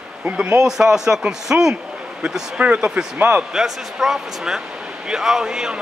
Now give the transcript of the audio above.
Whom the Most High shall consume with the spirit of his mouth. That's his prophets, man. We out here on